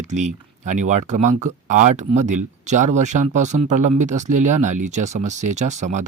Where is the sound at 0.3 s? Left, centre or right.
Right.